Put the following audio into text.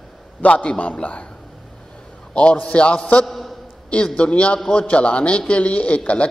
ज़ाती मामला है। और सियासत इस दुनिया को चलाने के लिए एक अलग।